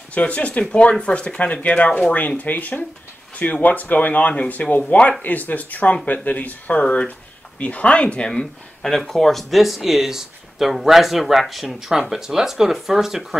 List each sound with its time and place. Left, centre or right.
0.1 s speech: left
2.1 s speech: left
8.3 s speech: centre